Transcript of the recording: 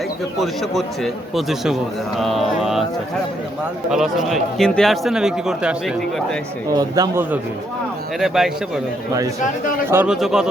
2500 করছে। 2500 বলছে। ও আচ্ছা আচ্ছা। ভালো আছেন ভাই? কিনতে আসছেন না বিক্রি করতে আসছেন? বিক্রি করতে আসছে। ও, দাম বলতো কি? এটা 2200 পর্যন্ত। 2200। সর্বোচ্চ কত?